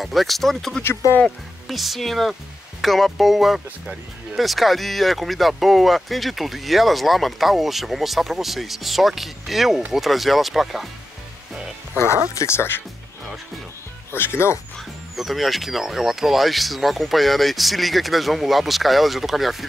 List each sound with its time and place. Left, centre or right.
0.0 s speech: centre
12.4 s speech: left
14.1 s speech: left
15.1 s speech: centre